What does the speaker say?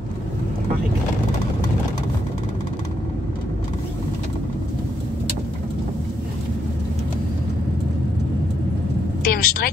Mach ich. Dem